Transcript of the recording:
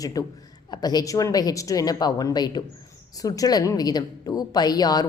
2. அப்போ H1 by H2 என்னப்பா? 1/2. சுற்றளவின் விகிதம் 2 pi r.